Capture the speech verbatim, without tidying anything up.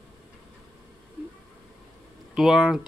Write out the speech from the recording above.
ตัว